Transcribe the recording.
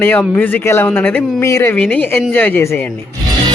Music ఎలా ఉందనేది మీరే విని ఎంజాయ్ చేసేయండి.